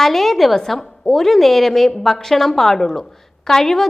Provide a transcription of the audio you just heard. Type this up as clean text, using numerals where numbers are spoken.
തലേ ദിവസം ഒരു നേരമേ ഭക്ഷണം പാടുള്ളൂ. കഴിവതും.